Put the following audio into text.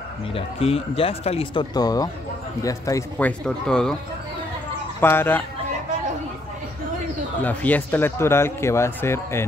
Mira, aquí ya está listo todo, ya está dispuesto todo para la fiesta electoral que va a ser en